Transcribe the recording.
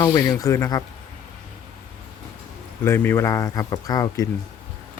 เข้าเวรกลางคืนนะครับ เลยมีเวลาทำกับข้าวกิน